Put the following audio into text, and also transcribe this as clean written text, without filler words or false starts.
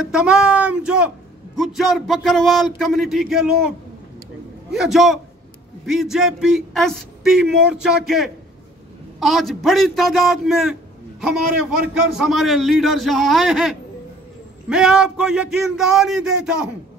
तमाम जो गुज्जर बकरवाल कम्युनिटी के लोग, ये जो बीजेपी एसटी मोर्चा के आज बड़ी तादाद में हमारे वर्कर्स, हमारे लीडर्स यहां आए हैं, मैं आपको यकीन दहानी देता हूं।